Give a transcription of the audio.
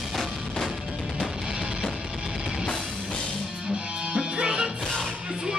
Through the darkness.